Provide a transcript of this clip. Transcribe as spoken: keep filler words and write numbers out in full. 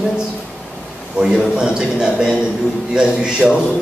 Or you ever plan on taking that band and do, you guys do shows with